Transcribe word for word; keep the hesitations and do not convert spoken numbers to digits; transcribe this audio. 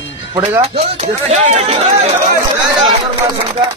पड़ेगा।